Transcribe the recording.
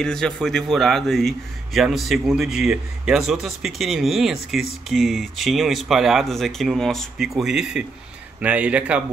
Já foi devorado aí já no segundo dia. E as outras pequenininhas que tinham espalhadas aqui no nosso Pico Reef, né, ele acabou.